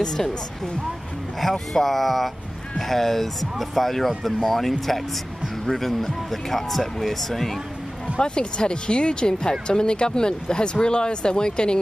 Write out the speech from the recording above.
Existence. How far has the failure of the mining tax driven the cuts that we're seeing? I think it's had a huge impact. I mean, the government has realised they weren't getting